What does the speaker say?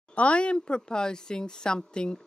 I am proposing something.